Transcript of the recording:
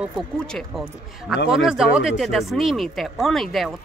Oko kuće odu. A kod nas da odete da snimite onaj deo.